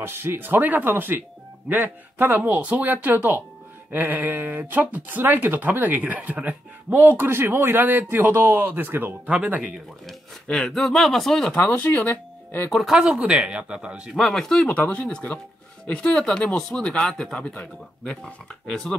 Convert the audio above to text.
しい。それが楽しい。ね。ただもうそうやっちゃうと、ちょっと辛いけど食べなきゃいけないみたいなね。もう苦しい、もういらねえっていうほどですけど、食べなきゃいけない、これね。でもまあまあそういうのは楽しいよね。これ家族でやったら楽しい。まあまあ一人も楽しいんですけど、一人だったらね、もうスプーンでガーって食べたりとかね。その